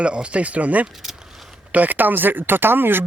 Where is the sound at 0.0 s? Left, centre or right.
Right.